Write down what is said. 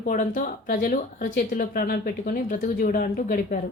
పోవడంతో ప్రజలు అరచేతిలో ప్రాణాలు పెట్టుకుని బ్రతుకు జీవుడా అంటూ గడిపారు.